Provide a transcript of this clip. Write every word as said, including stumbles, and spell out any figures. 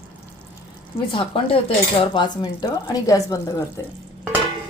मी झाकण ठेवते याच्यावर पाच मिनटं आणि गॅस बंद करते.